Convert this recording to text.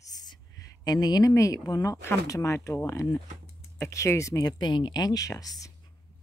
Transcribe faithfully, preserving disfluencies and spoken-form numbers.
And the enemy will not come to my door and accuse me of being anxious.